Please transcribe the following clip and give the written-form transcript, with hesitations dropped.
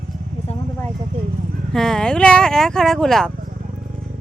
এটা আমাদের বাড়িতে। হ্যাঁ, এগুলো এক হারা গোলাপ।